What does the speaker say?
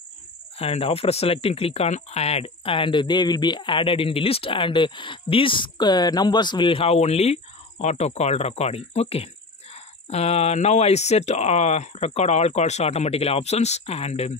And after selecting, click on add, and they will be added in the list, and these numbers will have only auto call recording. Okay, now I set record all calls automatically options, and